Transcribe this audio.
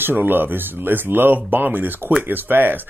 Love. It's love bombing. It's quick. It's fast.